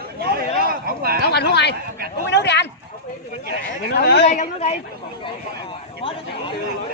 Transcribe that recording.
Đúng anh Phú ơi, uống nước đi anh. Uống nước đi, uống nước đi.